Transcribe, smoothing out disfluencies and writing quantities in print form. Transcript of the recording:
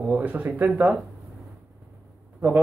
O eso se intenta. No,